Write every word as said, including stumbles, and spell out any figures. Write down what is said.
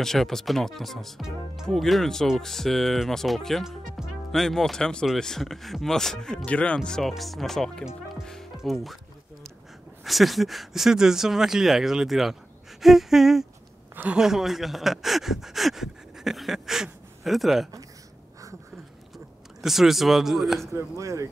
Kan köpa spenat någonstans. På grönsaksmassakern. Nej, Mathem står det visst. Mas grönsaksmassakern. Oh. Det ser, det ser inte ut som Michael Jackson lite grann. Oh my god. Är det inte det? Det ser ut som att Skrämma Erik.